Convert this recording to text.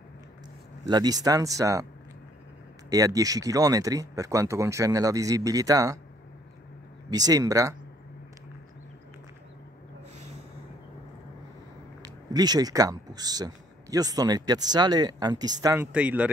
La distanza è a 10 km per quanto concerne la visibilità? Vi sembra? Lì c'è il campus. Io sto nel piazzale antistante il